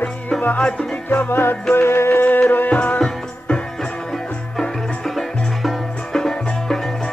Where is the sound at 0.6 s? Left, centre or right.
Left.